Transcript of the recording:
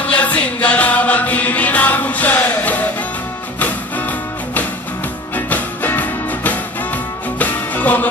Zingara, divina cucere. Come.